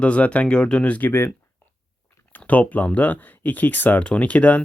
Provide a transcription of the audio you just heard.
Da zaten gördüğünüz gibi toplamda 2x artı 12'den.